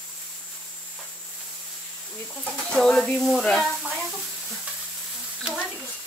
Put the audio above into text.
Jauh lebih murah. Iya, makanya aku soalnya.